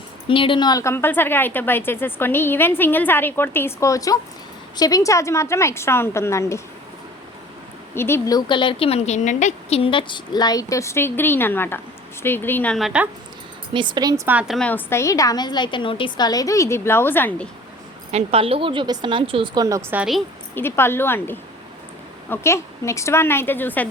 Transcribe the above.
నీడున్న వాళ్ళు కంపల్సరీగా అయితే బై చేసేసుకోండి. ఈవెన్ సింగిల్ శారీ కూడా తీసుకోవచ్చు. షిప్పింగ్ ఛార్జ్ మాత్రం ఎక్స్ట్రా ఉంటుందండి. ఇది బ్లూ కలర్కి మనకి ఏంటంటే కింద లైట్ శ్రీ గ్రీన్ అనమాట, శ్రీ గ్రీన్ అనమాట. మిస్ప్రింట్స్ మాత్రమే వస్తాయి, డ్యామేజ్లు అయితే నోటీస్ కాలేదు. ఇది బ్లౌజ్ అండి. అండ్ పళ్ళు కూడా చూపిస్తున్నాను, చూసుకోండి ఒకసారి. ఇది పళ్ళు అండి. Okay, next one అయితే చూసేద్దాం.